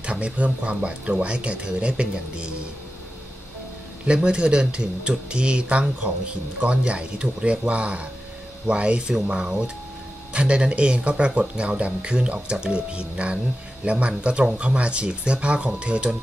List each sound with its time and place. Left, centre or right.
0.0 s speech: right
4.0 s speech: centre
9.1 s speech: centre
10.3 s speech: right